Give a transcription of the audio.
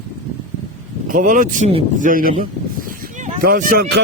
Kovala şimdi Zeynep'i. Tavşan.